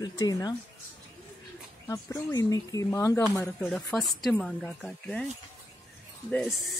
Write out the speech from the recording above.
டீனா. அப்புறம் இன்னைக்கு மாங்காய் மரத்தோட ஃபஸ்ட்டு மாங்காய் காட்டுறேன். திஸ்.